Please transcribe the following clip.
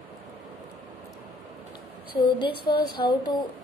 So this was how to